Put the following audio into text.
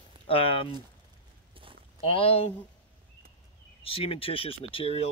All cementitious material.